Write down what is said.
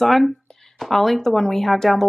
I'll link the one we have down below.